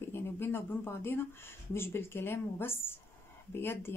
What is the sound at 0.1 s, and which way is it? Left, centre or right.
Speech, left.